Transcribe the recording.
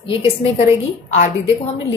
ये किसमें करेगी? आरबी। देखो हमने।